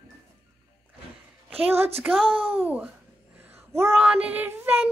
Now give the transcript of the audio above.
Okay, let's go. We're on an adventure.